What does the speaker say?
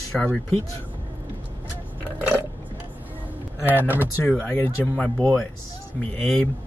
Strawberry peach. And number two, I got to gym with my boys. It's gonna be Abe,